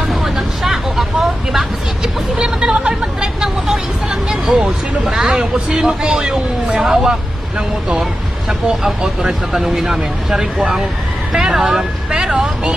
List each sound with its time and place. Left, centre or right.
0.0 s vehicle: centre
2.3 s a sound: centre
3.3 s vehicle: centre
4.1 s a sound: centre
5.1 s a man's voice: centre
8.5 s speech: centre
12.1 s vehicle: right